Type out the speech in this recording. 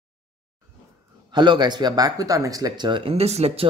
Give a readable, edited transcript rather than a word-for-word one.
Hello guys, we are back with our next lecture. In this lecture,